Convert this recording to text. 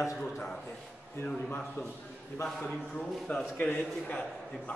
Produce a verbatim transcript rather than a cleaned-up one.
Svuotate e non è rimasto, rimasto l'impronta scheletrica e basta.